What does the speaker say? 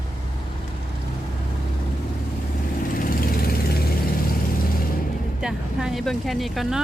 นี่จ้ะ ถ่ายให้เบิ่งแค่นี้ก่อนเนาะ